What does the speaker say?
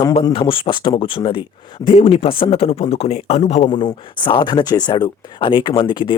సంబంధము స్పష్టమగుచున్నది. దేవుని ప్రసన్నతను పొందుకునే అనుభవమును సాధన చేశాడు. అనేక మందికి.